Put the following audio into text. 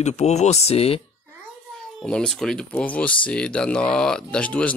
Por você, o nome escolhido por você das duas.